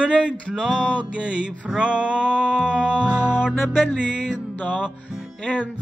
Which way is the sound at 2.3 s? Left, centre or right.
Left.